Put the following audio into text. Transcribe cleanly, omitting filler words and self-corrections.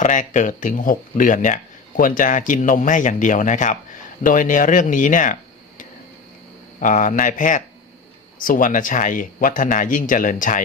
แรกเกิดถึง 6 เดือนเนี่ยควรจะกินนมแม่อย่างเดียวนะครับ โดยในเรื่องนี้เนี่ย นายแพทย์ สุวรรณชัย วัฒนายิ่งเจริญชัย